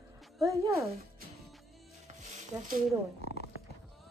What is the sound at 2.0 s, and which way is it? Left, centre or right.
Sizzle, right.